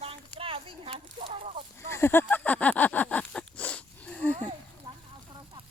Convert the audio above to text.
บางกล้าวิ่งหา